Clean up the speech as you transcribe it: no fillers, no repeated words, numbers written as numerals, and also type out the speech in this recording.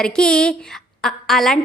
అలాంటి.